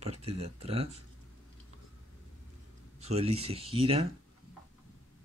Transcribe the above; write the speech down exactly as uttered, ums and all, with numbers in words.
Parte de atrás. Su hélice gira.